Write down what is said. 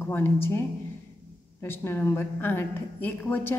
લખવાની છે. પ્રશ્ન નંબર 8, એક વચન.